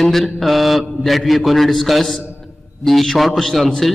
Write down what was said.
Andar that we are going to discuss the short question answers.